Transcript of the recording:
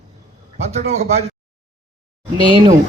పంచడం ఒక బాధ్యత. నేను.